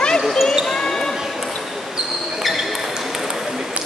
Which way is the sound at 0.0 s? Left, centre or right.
Left.